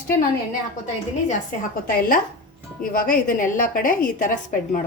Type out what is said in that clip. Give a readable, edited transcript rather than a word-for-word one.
ಅಷ್ಟೇ ನಾನು ಎಣ್ಣೆ ಹಾಕೋತಾ ಇದ್ದೀನಿ, ಜಾಸ್ತಿ ಹಾಕೋತಾ ಇಲ್ಲ. ಇವಾಗ ಇದನ್ನೆಲ್ಲ ಕಡೆ ಈ ಥರ ಸ್ಪ್ರೆಡ್.